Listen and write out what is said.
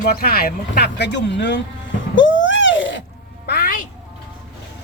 ว่าถ่ายมึงตักกระยุ่มนึงอุ้ย ไป